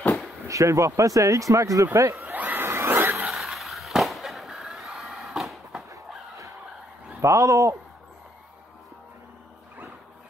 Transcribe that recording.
Je viens de voir passer un X-Max de près. Pardon.